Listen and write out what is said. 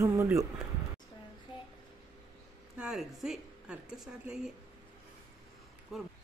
اليوم. نهارك زين، نهارك أسعد الأيام.